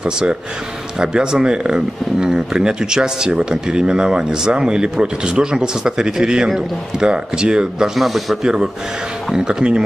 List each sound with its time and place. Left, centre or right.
0.0 s speech: centre
9.3 s speech: centre